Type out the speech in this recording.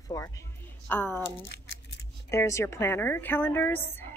For. There's your planner calendars.